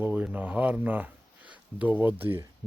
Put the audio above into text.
Ловина гарна до води.